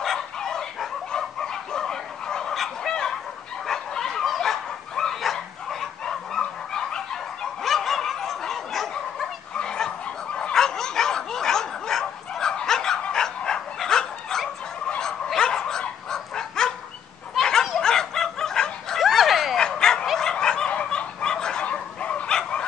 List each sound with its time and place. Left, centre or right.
0.0 s dog: centre
1.1 s fowl: centre
2.9 s chicken: centre
3.6 s dog: centre
7.6 s dog: centre
9.6 s fowl: centre
10.5 s dog: centre
17.4 s a sound: centre
18.9 s dog: centre
19.6 s bow-wow: centre
20.2 s fowl: centre